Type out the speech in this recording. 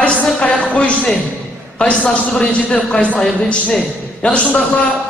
قايسىنى قاياققا قويۇشنى، قايسى ناخشىنى بىرىنچى ئېيتىپ، قايسىنى ئايىغىدا ئېيتىشنى، يەنە شۇنداقلا.